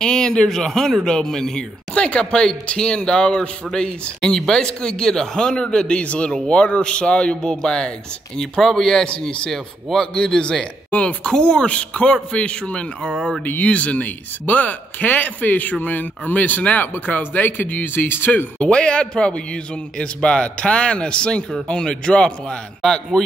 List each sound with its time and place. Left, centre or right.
0.0 s a man's voice: centre
10.1 s speech: centre
10.9 s a man's voice: left
13.4 s speech: left
18.6 s a man's voice: left